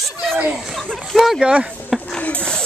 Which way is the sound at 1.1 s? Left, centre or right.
Centre.